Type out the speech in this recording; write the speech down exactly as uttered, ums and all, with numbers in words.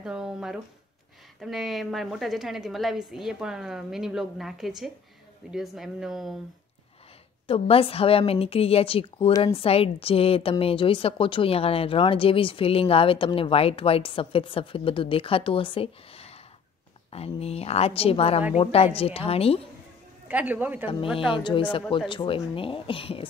તો મારો તમને મારા મોટા જેઠાણીથી મલાવીશ, એ પણ મિની બ્લોગ નાખે છે વિડીયોઝમાં એમનો. તો બસ હવે અમે નીકળી ગયા છીએ કુરન સાઈડ, જે તમે જોઈ શકો છો અહીંયા રણ જેવી જ ફિલિંગ આવે તમને, વ્હાઈટ વ્હાઈટ સફેદ સફેદ બધું દેખાતું હશે. અને આ છે મારા મોટા જેઠાણી, તમે જોઈ શકો છો એમને.